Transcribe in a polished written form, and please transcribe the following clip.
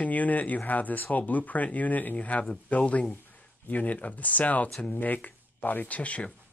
Unit, you have this whole blueprint unit, and you have the building unit of the cell to make body tissue.